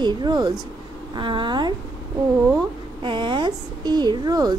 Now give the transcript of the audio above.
Rose, ROSE, rose.